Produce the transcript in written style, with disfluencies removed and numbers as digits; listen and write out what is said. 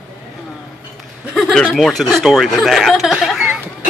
There's more to the story than that.